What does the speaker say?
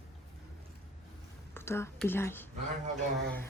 Bu da Bilal. Merhaba.